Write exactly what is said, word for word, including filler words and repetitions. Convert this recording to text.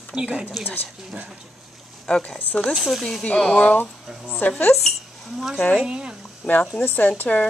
You okay, don't touch it. Okay, so this would be the oh. oral surface. I'm washing Okay. my hands. Mouth in the center.